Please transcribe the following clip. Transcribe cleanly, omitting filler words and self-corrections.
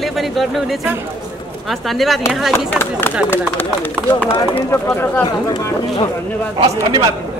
पनि गर्नुहुनेछ। हस्, धन्यवाद यहाँलाई, विशेष विशेष धन्यवाद। हस्, धन्यवाद।